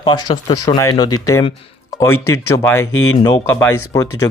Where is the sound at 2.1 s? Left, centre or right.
Left.